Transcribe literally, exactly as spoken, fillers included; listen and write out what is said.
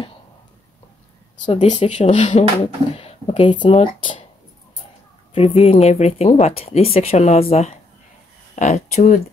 So this section, okay, it's not previewing everything, but this section has a, uh, two.